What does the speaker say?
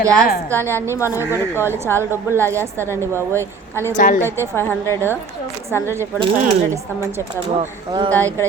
Gas కానీ అన్నీ మనమే కొనుక్కోవాలి. చాలా డబ్బులు లాగేస్తారండి బాబోయ్. కానీ రూమ్కి అయితే 500, 600 చెప్పాడు, 500 ఇస్తామని చెప్పాము. ఇంకా ఇక్కడ.